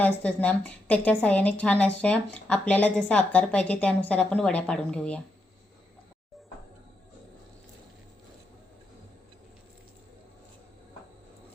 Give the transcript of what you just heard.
असतोच ना, त्याच्या साहाय्याने छान अशा आपल्याला जसा आकार पाहिजे त्यानुसार आपण वड्या पाडून घेऊया.